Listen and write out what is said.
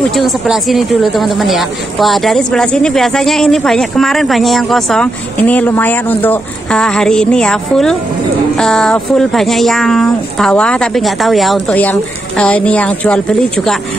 Ujung sebelah sini dulu teman-teman ya. Wah, dari sebelah sini biasanya ini banyak, kemarin banyak yang kosong. Ini lumayan untuk hari ini ya, full banyak yang bawah, tapi nggak tahu ya untuk yang ini yang jual beli juga.